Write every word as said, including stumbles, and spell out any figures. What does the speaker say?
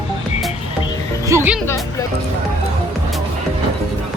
여긴데?